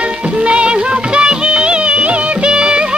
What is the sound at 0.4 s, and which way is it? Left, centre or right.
Music of bollywood, right.